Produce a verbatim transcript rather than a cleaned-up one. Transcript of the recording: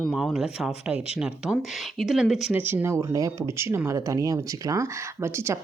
மாவு நல்லா சாஃப்ட் ஆயிடுச்சுன்னு அர்த்தம். இதுலேருந்து சின்ன சின்ன உருண்டையாக பிடிச்சி நம்ம அதை தனியாக வச்சுக்கலாம். வச்சு சப்.